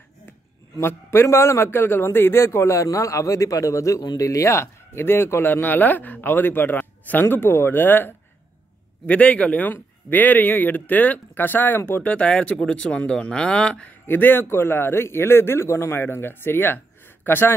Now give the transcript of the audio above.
பெரும்பாலும் மக்கள்கள் வந்து இதய கோளாறுனால் அவதிப்படுவது உண்டு இல்லையா? இதய கோளாறுனால அவதிப்படுறாங்க. சங்குப்பூவோட விதைகளையும் வேரையும் எடுத்து கஷாயம் போட்டு தயாரித்து குடிச்சு வந்தோன்னா இதய கோளாறு எளிதில் குணமாயிடுங்க. சரியா? கஷாயம்.